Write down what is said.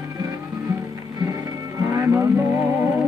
I'm alone.